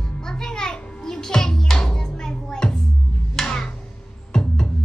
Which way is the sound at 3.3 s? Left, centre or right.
Centre.